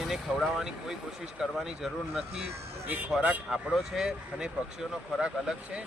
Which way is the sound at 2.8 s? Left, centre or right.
Right.